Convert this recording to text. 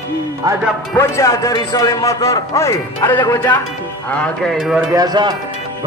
Ada bocah dari Soleh Motor. Oi, ada jago bocah? Oke, luar biasa.